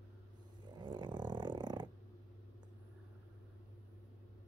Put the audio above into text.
(no speech)